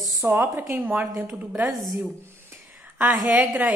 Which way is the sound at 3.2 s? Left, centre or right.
Right.